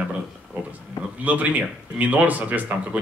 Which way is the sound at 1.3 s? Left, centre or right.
Right.